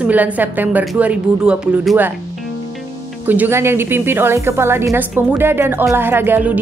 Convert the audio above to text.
September 2022. Kunjungan yang dipimpin oleh Kepala Dinas Pemuda dan Olahraga Ludi